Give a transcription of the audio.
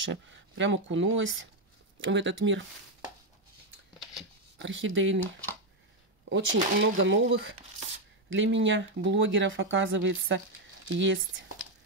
Прямо окунулась в этот мир орхидейный. Очень много новых для меня блогеров, оказывается, есть.